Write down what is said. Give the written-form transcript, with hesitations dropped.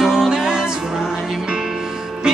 Old as rhyme.